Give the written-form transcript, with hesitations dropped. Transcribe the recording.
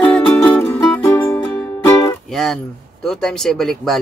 Yan. 2 times sa ibalik-balik.